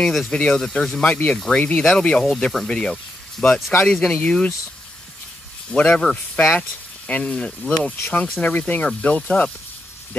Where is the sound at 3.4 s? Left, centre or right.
Left.